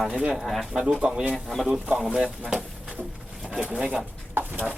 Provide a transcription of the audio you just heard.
ให้ด้วยอ่ะมาดูกล่องเป็นยังไงอ่ะมาดูกล่องกันเลยมา เก็บไว้ก่อน ครับ